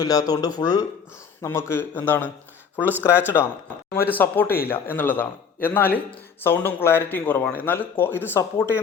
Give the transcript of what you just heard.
ഇല്ലാത്തതുകൊണ്ട് ഫുൾ നമുക്ക് എന്താണ് ഫുള്ള് സ്ക്രാച്ച്ഡ് ആണ്, മാതിരി സപ്പോർട്ട് ചെയ്യില്ല എന്നുള്ളതാണ്. എന്നാൽ സൗണ്ടും ക്ലാരിറ്റിയും കുറവാണ്. എന്നാൽ ഇത് സപ്പോർട്ട് ചെയ്യുന്ന.